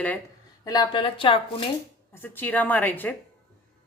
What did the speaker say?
आहेत. याला आपल्याला चाकूने असं चिरा मारायचे.